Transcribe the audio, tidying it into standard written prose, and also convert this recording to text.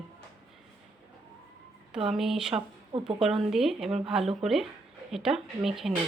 তো আমি সব উপকরণ দিয়ে এবার ভালো করে এটা মেখে নেব।